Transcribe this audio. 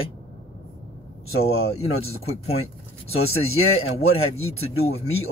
So, you know, just a quick point. So it says, yeah, and what have ye to do with me,